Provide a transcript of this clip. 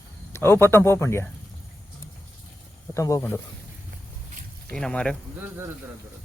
ಅವು ಪತ್ತಂ ಪೋಪಂಡ್ಯಾ, ಪತ್ತಂ ಪೋಪಂಡು ಏನ ಮಾರೆ.